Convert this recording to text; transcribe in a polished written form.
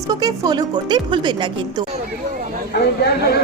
ফেসবুকে ফলো করতে ভুলবেন না কিন্তু।